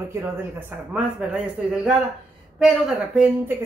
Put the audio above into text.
No quiero adelgazar más, ¿verdad? Ya estoy delgada, pero de repente que